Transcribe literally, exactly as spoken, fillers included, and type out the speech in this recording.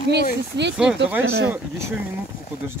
Вместе с летней, то Стой, давай вторая. еще, еще минутку подожди.